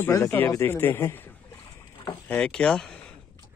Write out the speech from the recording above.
लगी, अभी देखते हैं है क्या।